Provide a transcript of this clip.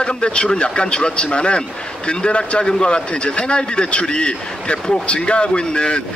학자금 대출은 약간 줄었지만은 든든학자금과 같은 이제 생활비 대출이 대폭 증가하고 있는